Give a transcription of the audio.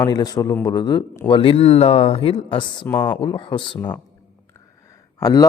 சொல்லும் பொழுது வலில்லாஹில் அஸ்மாஉல் ஹுஸ்னா,